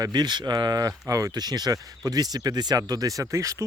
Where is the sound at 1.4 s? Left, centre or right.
Right.